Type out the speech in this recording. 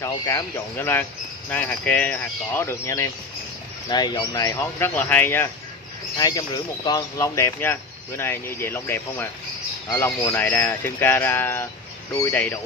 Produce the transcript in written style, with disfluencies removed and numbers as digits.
Sâu cám trộn cho nó ăn, ăn hạt kê hạt cỏ được nha anh em. Đây dòng này hót rất là hay nha, 250 một con, lông đẹp nha. Bữa nay như vậy lông đẹp không à. Ở lông mùa này nè, sinh ca ra đuôi đầy đủ.